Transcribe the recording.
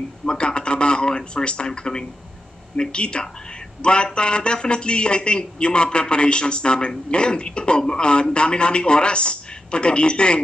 Magkakatrabaho and first time kaming nagkita. But definitely, I think yung mga preparations namin ngayon dito po, ang dami naming oras pagkagising.